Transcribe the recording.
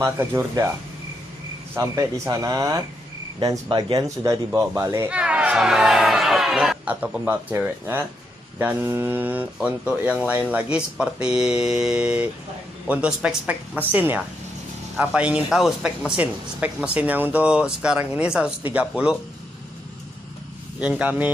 Kejurda. Sampai di sana dan sebagian sudah dibawa balik sama owner atau pembalap ceweknya. Dan untuk yang lain lagi seperti untuk spek-spek mesin ya. Apa ingin tahu spek mesin? Spek mesin yang untuk sekarang ini 130 yang kami